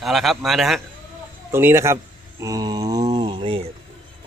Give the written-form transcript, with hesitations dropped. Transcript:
เอาละครับมานะฮะ ตรงนี้นะครับ นี่